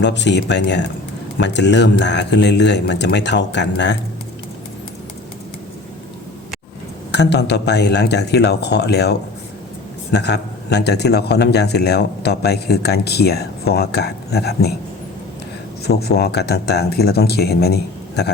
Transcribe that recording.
รอบสีไปเนี่ยมันจะเริ่มหนาขึ้นเรื่อยๆ มันจะไม่เท่ากันนะ ขั้นตอนต่อไปหลังจากที่เราเคาะแล้ว นะครับ หลังจากที่เราเคาะน้ำยางเสร็จแล้ว ต่อไปคือการเขี่ยฟองอากาศนะครับนี่ พวกฟองอากาศต่างๆ ที่เราต้องเขี่ยเห็นไหมนี่นะครับ